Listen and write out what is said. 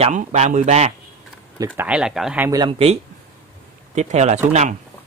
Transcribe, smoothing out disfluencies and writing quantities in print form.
1.33, lực tải là cỡ 25 kg. Tiếp theo là số 5.